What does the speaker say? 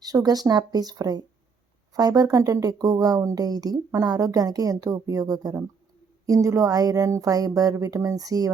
Sugar snap peas fry. Fibre content ఎక్కువగా ఉండే ఇది మన ఆరోగ్యానికి ఎంతో ఉపయోగకరం. ఇందులో iron, fibre, vitamin C.